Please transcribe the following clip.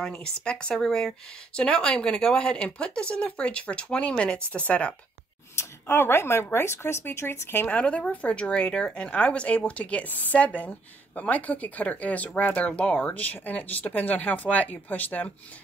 Tiny specks everywhere. So now I am going to go ahead and put this in the fridge for 20 minutes to set up. All right, my Rice Krispie treats came out of the refrigerator and I was able to get 7, but my cookie cutter is rather large and it just depends on how flat you push them.